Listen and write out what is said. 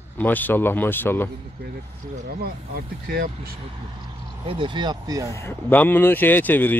Maşallah maşallah. Günlük belirtisi var ama artık şey yapmış Mutlu. Hedefi yaptı yani. Ben bunu şeye çevireyim.